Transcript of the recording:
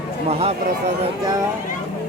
महाप्रसादाच्या.